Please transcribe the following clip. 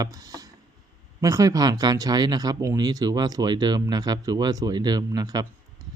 ไม่ค่อยผ่านการใช้นะครับ องค์นี้ถือว่าสวยเดิมนะครับ ถือว่าสวยเดิมนะครับ